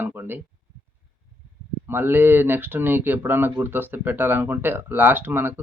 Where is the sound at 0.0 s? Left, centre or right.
Right.